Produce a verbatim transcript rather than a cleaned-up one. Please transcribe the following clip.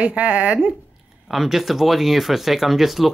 Had. I'm just avoiding you for a sec. I'm just looking.